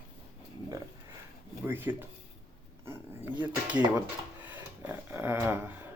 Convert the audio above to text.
Да. Вихід. Є такий от.